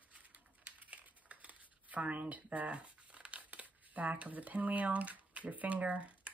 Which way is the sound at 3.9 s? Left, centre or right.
Right.